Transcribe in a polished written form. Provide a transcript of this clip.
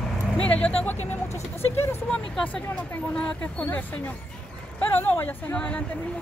Mire, yo tengo aquí a mi muchachito. Si quiere, suba a mi casa. Yo no tengo nada que esconder, señor. Pero no vaya a hacer nada delante de mi.